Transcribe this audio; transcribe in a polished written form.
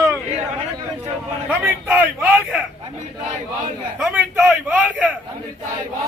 தமிழ்தாய் வாழ்க! தமிழ்தாய் வாழ்க!